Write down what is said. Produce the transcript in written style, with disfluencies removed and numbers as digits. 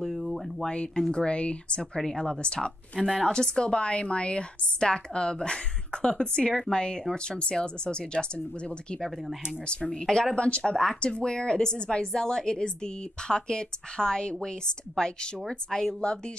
Blue and white and gray. So pretty. I love this top. And then I'll just go by my stack of clothes here. My Nordstrom sales associate, Justin, was able to keep everything on the hangers for me. I got a bunch of activewear. This is by Zella. It is the pocket high waist bike shorts. I love these.